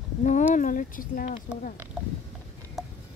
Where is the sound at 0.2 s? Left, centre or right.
Left.